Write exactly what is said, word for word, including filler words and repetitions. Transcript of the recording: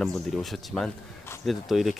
분들이 오셨지만 그래도 또 이렇게.